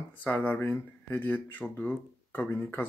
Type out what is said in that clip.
Serdar Bey'in hediye etmiş olduğu kabini.